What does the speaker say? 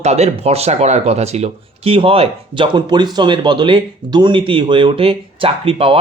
তাদের ভরসা করার কথা ছিল। কি হয় যখন পরিশ্রমের বদলে দুর্নীতি হয়ে ওঠে চাকরি পাওয়ার?